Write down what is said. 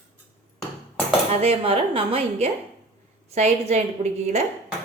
அதே மாதிரி நம்ம இங்கே சைடு ஜாயிண்ட் பிடிக்கையில்.